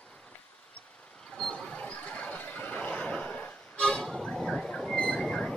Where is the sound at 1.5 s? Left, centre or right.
Left.